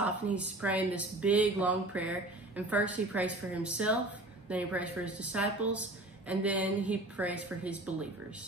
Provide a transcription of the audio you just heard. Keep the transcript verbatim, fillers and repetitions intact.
Often he's praying this big, long prayer, and first he prays for himself, then he prays for his disciples, and then he prays for his believers.